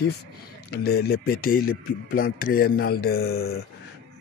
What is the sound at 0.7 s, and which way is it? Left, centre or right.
Speech, left.